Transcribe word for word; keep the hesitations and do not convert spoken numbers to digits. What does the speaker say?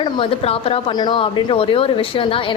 நம்ம வந்து ப்ராப்பராக பண்ணணும் அப்படின்ற ஒரே ஒரு விஷயம் தான்.